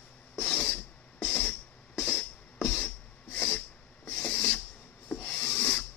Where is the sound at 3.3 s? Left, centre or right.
Left.